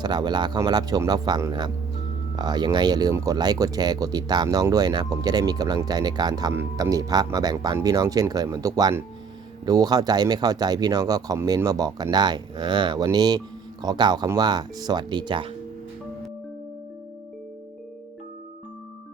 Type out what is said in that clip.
สละเวลาเข้ามารับชมรับฟังนะครับ ยังไงอย่าลืมกดไลค์กดแชร์กดติดตามน้องด้วยนะ ผมจะได้มีกำลังใจในการทำตำหนิพระมาแบ่งปันพี่น้องเช่นเคยเหมือนทุกวัน ดูเข้าใจไม่เข้าใจพี่น้องก็คอมเมนต์มาบอกกันได้วันนี้ขอกล่าวคำว่าสวัสดีจ้ะ